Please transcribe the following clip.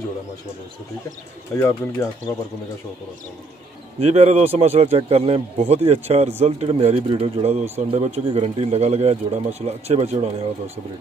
जोड़ा माशाल्लाह दोस्तों, ठीक है। आइए आपको उनकी आंखों का परखने का शौक करवाता हूँ। जी प्यारे दोस्तों, माशाल्लाह चेक कर लें, बहुत ही अच्छा रिजल्टेड मियारी ब्रीडर जोड़ा दोस्तों। अंडे बच्चों की गारंटी लगा लगाया जोड़ा माशाल्लाह, अच्छे बच्चे उड़ाने वाला दोस्तों ब्रीडर।